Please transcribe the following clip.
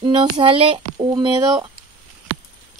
No sale húmedo.